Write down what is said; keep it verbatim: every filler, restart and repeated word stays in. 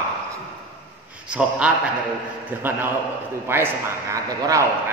Salat anggere mana upaya semangat, nek ora ora.